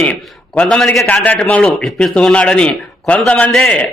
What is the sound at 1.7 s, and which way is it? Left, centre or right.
Speech, centre.